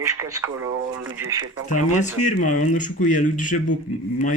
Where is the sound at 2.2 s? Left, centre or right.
Left.